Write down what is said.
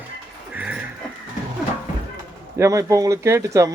ஏம்மா இப்போ உங்களுக்கு கேட்டுச்சாம்மா?